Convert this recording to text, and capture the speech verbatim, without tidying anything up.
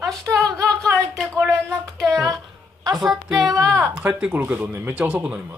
明日が帰ってこれなくて、明後日は、うん、帰ってくるけどね、めっちゃ遅くなります。